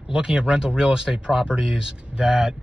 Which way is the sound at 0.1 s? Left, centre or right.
Right.